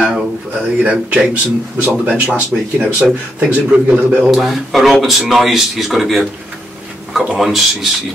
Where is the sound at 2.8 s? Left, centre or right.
Centre.